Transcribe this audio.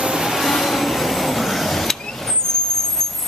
(no speech)